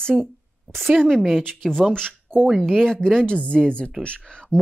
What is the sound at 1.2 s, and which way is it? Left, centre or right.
Speech, centre.